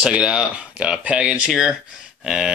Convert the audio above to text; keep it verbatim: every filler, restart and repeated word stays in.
Check it out. Got a package here, and